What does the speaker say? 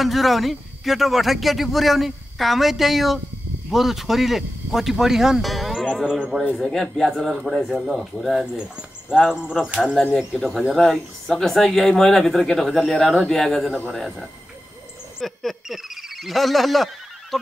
जुराउने, केटोबाट केटी पुर्याउने कामै त्यही हो। बरु छोरीले कति पढिहन्? ब्याचलर पढाइछ क्या, ब्याचलर पढाइछ। ल कुराले राम्रो खानदानी केटो खोजेर सकेसम्म यही महिनाभित्र केटो खोजेर लिएर आउनु, बिहा गरिदिनु परेको छ। ल ल ल।